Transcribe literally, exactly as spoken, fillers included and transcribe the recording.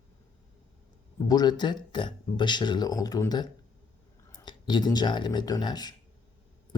Burada da başarılı olduğunda yedinci aleme döner.